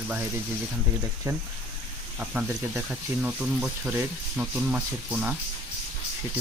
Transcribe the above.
বাইরে যে যেখান থেকে দেখছেন, আপনাদেরকে দেখাচ্ছি নতুন বছরের নতুন মাছের পোনা। সেটি।